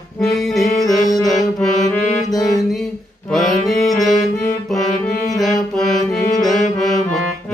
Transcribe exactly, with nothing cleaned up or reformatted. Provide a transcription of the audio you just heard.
Ni ni da da pa ni da ni pa ni da ni pa ni da pa ni da pa ma.